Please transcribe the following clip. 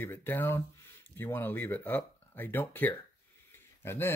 Leave it down. If you want to leave it up, I don't care. And then